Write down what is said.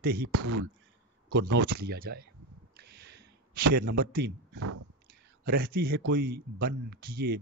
ही फूल को नोच लिया जाए। शेर नंबर 3, रहती है कोई बन किए।